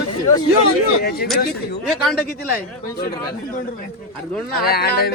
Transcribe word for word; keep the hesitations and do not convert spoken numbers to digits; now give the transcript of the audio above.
एक अंडा कितीला आहे? अरे दोन ना आठ.